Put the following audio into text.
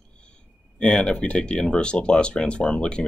And if we take the inverse Laplace transform looking